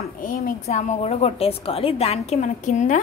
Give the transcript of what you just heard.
ఏం ఎగ్జామో కూడా కొట్టేసుకోవాలి. దానికి మన కింద.